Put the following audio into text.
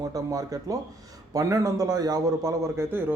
మార్కెట్లో 1250 రూపాయల వరకు అయితే ఈరోజు.